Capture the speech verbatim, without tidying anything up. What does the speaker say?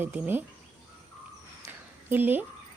ಇದ್ದೀನಿ. ಇಲ್ಲಿ.